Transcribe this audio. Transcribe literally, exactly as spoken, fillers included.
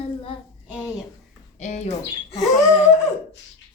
E yok. E yok. Kafa geldi.